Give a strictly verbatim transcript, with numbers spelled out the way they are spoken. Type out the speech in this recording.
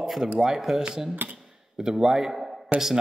For the right person with the right personality.